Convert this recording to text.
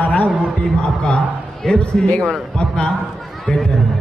रहा है वो टीम आपका FC Patna painter है।